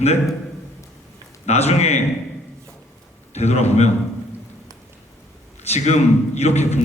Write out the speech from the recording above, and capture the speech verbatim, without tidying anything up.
근데 나중에 되돌아보면 지금 이렇게.